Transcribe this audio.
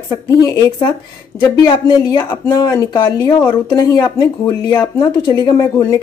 सकती हैं एक साथ। जब भी आपने लिया अपना निकाल लिया और उतना ही आपने घोल लिया अपना। तो चलिएगा मैं घोलने।